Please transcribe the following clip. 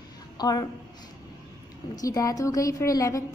और उनकी डेथ हो गई फिर 11।